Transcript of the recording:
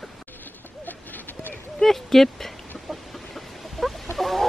Dag kip.